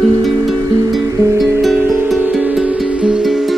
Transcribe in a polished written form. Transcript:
(no speech)